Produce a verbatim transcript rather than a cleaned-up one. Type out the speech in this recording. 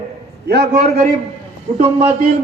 या गोरगरीब कुटुंबातील.